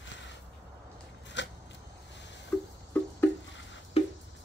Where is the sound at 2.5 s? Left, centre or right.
Centre.